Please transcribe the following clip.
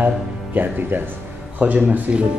گردیده است. خواجه نصیر.